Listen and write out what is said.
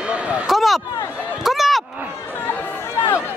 Kom op! Kom op!